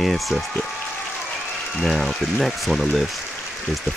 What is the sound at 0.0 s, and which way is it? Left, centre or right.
Speech, centre.